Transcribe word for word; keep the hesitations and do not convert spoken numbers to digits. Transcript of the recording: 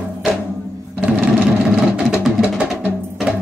(no speech)